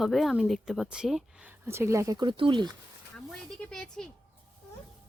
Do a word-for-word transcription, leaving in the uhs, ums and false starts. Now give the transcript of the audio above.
হবে আমি দেখতে পাচ্ছি। আচ্ছা, এগুলো এক এক করে তুলি। আম্মু, এদিকে পেয়েছি।